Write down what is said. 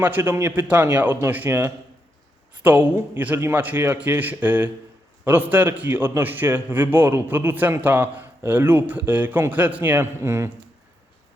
Macie do mnie pytania odnośnie stołu, jeżeli macie jakieś rozterki odnośnie wyboru producenta lub konkretnie.